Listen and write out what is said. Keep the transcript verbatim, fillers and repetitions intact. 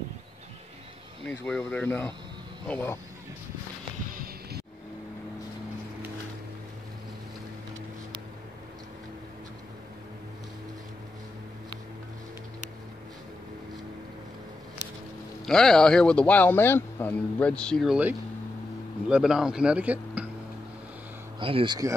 And he's way over there now. Oh well. All right, out here with the wild man on Red Cedar Lake in Lebanon, Connecticut. I just got